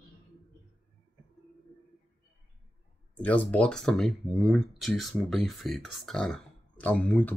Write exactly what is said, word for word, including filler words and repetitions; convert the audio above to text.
E as botas também muitíssimo bem feitas, cara. Tá muito